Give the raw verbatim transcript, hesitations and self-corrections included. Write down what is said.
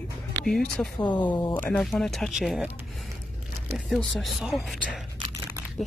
Beautiful, and I want to touch it. It feels so soft. The